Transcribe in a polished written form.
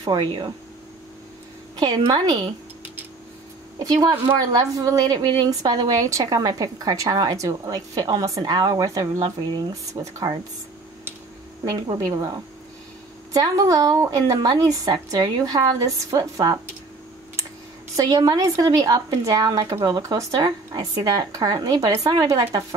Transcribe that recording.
For you. Okay, money. If you want more love-related readings, by the way, check out my Pick a Card channel. I do like almost an hour worth of love readings with cards. Link will be below. Down below in the money sector, you have this flip-flop. So your money is going to be up and down like a roller coaster. I see that currently, but it's not going to be like the